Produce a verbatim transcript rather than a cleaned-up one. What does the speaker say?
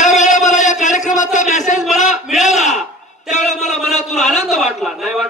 त्यावेळेला मला या कार्यक्रमाचा मेसेज मला मिळाला, त्यावेळेला मला मनातून आनंद वाटला. नाही वाटला?